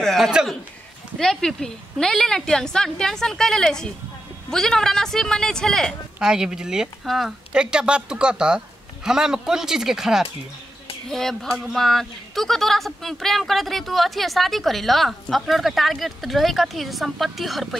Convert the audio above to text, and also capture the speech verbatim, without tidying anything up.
हाँ, चलू। रे पीपी नहीं लेना टेंशन, टेंशन कैले लै छी? बुझी न हमरा नसीब में नहीं छले। आगे बिजली। हां एकटा बात तू कहता, हमरा में कोन चीज के खराबी है? हे भगवान, तू के तोरा से प्रेम करत रही, तू अथी शादी करे ल अपनो के टारगेट रहे कथी जे संपत्ति हड़पै।